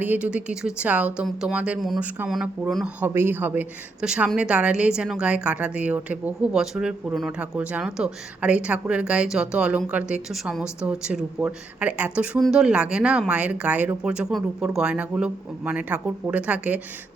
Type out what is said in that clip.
যদি কিছু চাও তো তোমাদের মনস্কামনা পূরণ হবেই হবে। তো সামনে দাঁড়ালেই যেন গায়ে কাঁটা দিয়ে ওঠে। বহু বছরের পুরনো ঠাকুর, জানো তো। আর এই ঠাকুরের গায়ে যত অলংকার দেখছো সমস্ত হচ্ছে রূপোর। আর এত সুন্দর লাগে না মায়ের গায়ের ওপর যখন রূপোর গয়নাগুলো মানে ঠাকুর পরে থাকে।